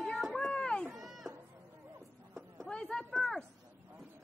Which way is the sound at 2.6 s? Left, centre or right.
Centre.